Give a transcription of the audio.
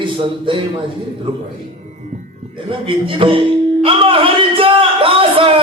संत आहे माझी रुक्माई, त्यांना भीती नाही. आम्हा हरीच्या. दास.